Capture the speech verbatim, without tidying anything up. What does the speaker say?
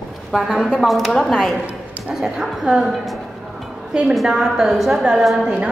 Và năm cái bông của lớp này nó sẽ thấp hơn. Khi mình đo từ shop đo lên thì nó.